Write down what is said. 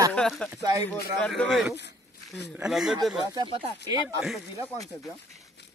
सही बोल रहा हूँ। पता आपका जिला कौन सा था?